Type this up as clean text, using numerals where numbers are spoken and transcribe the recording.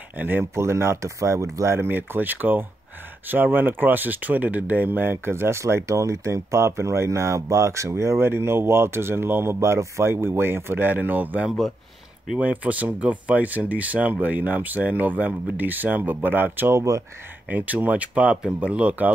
and him pulling out the fight with Wladamir Klitschko. So I ran across his Twitter today, man, because that's like the only thing popping right now in boxing. We already know Walters and Loma about a fight. We waiting for that in November. We waiting for some good fights in December, you know what I'm saying? November, December. But October ain't too much popping. But look, I